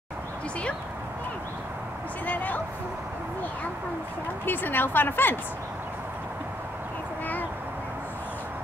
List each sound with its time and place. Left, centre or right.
2.2 s bow-wow: left
4.5 s a woman's voice: left